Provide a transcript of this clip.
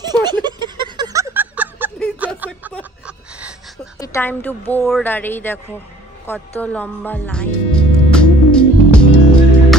Time to board. আর এই দেখো কত লম্বা লাইন।